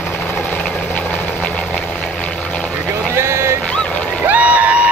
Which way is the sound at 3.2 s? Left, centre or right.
Right.